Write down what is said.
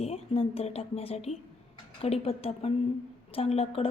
नंतर टाकण्यासाठी. कढीपत्ता पण चांगला कडक.